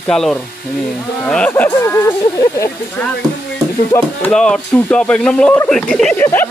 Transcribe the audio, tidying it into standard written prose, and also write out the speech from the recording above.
Lur ini. Itu lho duda ping 6 lur iki.